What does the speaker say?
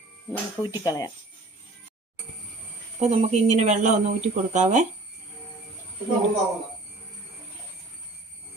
നമുക്ക് ഊറ്റിക്കളയാം. അപ്പോൾ നമുക്കിങ്ങനെ വെള്ളം ഒന്ന് ഊറ്റി കൊടുക്കാവേ.